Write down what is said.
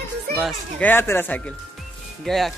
बस गया तेरा साइकिल गया।